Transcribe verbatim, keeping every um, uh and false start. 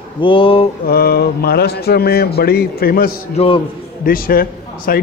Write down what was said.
वो महाराष्ट्र में बड़ी फेमस जो डिश है, साइड।